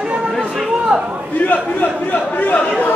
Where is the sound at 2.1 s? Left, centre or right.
Left.